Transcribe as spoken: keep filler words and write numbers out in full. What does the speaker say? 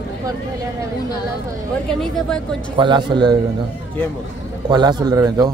Porque le reventó el lazo de... Porque ni se fue con Chiquín. ¿Cuál lazo le reventó? ¿Quién vos? ¿Cuál lazo le reventó?